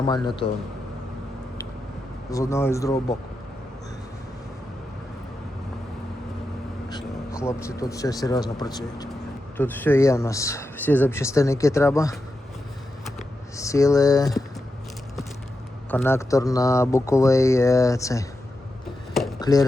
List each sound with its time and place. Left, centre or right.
0.0 s speech: centre
2.3 s speech: centre
6.9 s speech: centre
13.6 s speech: centre
15.9 s speech: centre
19.4 s speech: centre